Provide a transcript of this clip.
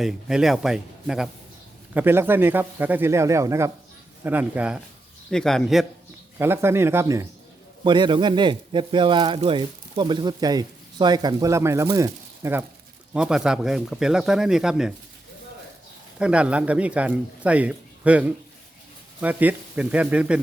ให้แล้วไปนะครับ ก็เป็นลักษณะนี้ครับก็สิแล้วแล้วนะครับฉะนั้นก็มีการเฮ็ดก็ลักษณะนี้นะครับเนี่ย บ่ได้เฮ็ดเอาเงินเด้เฮ็ดเพื่อว่าด้วยความบริสุทธิ์ใจซอยกันเพื่อละไม้ละมือนะครับหอปราสาทก็เป็นลักษณะนี้ครับเนี่ย ทางด้านหลังก็มีการใส่เพิง มาติดเป็นแผ่นเป็น